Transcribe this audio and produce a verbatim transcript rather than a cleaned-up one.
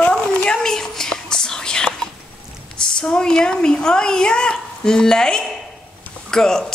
Oh, yummy. So yummy. So yummy. Oh yeah. Lay. Good.